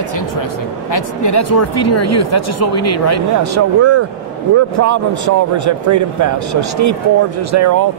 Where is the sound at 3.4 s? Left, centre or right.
Right.